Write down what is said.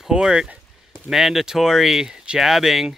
Support mandatory jabbing.